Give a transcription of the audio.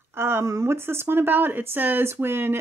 What's this one about? It says when